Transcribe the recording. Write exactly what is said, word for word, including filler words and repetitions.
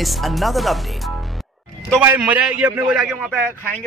Another update. तो भाई मजा आएगी अपने को जाके वहाँ पे खाएंगे।